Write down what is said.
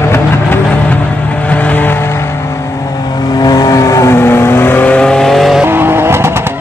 (no speech)